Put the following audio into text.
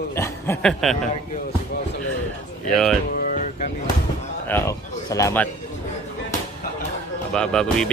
Yun. Oo, salamat. Aba, aba,.